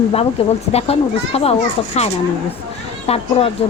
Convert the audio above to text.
বাবুকে বলছি দেখো নুডলস খাবা, ও তো খায় না নুডলস। তারপর ওর জন্য।